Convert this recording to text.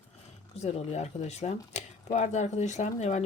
Güzel oluyor arkadaşlar. Bu arada arkadaşlar Neval.